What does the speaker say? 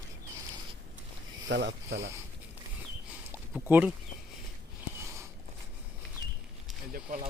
তালাব তালাব। পুকুর। এই যে কলা।